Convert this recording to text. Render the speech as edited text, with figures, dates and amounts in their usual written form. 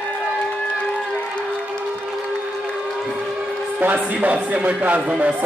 Спасибо всем и каждому.